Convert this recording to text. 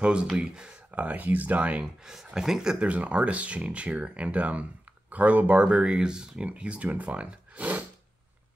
Supposedly, he's dying. I think that there's an artist change here, and Carlo Barberi is, he's doing fine.